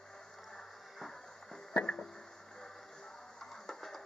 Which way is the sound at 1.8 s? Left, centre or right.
Left.